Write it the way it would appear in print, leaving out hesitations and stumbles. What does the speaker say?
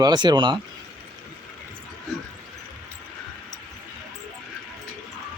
வேலை செய்கிறவனா?